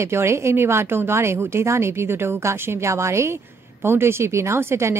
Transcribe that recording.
ပြောတယ်အိမ်တွေပါတုံသွားတယ်ဟုဒေသနေပြည်သူတအုပ်ကရှင်းပြပါတယ်။ဘုံတွေ့ရှိပြီးနောက်စစ်တပ်နဲ့